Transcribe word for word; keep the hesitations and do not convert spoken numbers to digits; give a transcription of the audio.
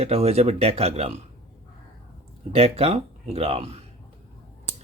এটা হয়ে যাবে ডেকাগ্রাম, ডেকাগ্রাম।